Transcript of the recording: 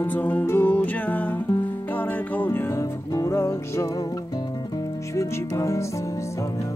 Ludzie, kare konie w chmurach żą, święci pańscy zamiast.